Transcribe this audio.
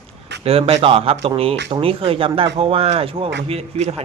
เดินไปต่อครับตรงนี้ ตรงนี้เคยจำได้เพราะว่าช่วงพิพิธภัณฑ์